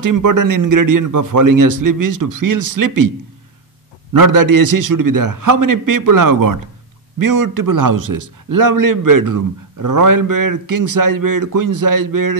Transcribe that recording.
Important ingredient for falling asleep is to feel sleepy. Not that AC should be there. How many people have got beautiful houses, lovely bedroom, royal bed, king size bed, queen size bed,